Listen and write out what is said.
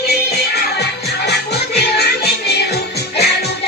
Awan putih langit biru, Garuda.